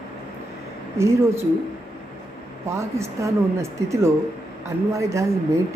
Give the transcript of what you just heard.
ఈరోజు పాకిస్తాన్ ఉన్న స్థితిలో అణ్వాయుధాలను మెయింటైన్.